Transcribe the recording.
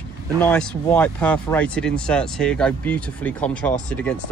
The nice white perforated inserts here go beautifully contrasted against the